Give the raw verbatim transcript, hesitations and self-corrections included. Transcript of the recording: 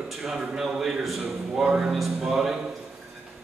Put two hundred milliliters of water in this body.